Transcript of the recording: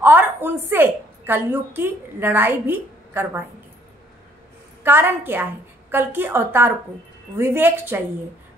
और उनसे कलयुग की लड़ाई भी करवाएंगे। कारण क्या है? कल्कि अवतार को विवेक चाहिए।